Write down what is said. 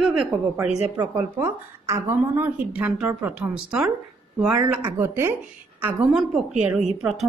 সেইবাবে ক'ব পাৰি যে প্ৰকল্প আগমনৰ সিদ্ধান্তৰ প্ৰথম স্তৰ হোৱাৰ আগতে আগমন প্ৰক্ৰিয়াৰো ই প্ৰথম।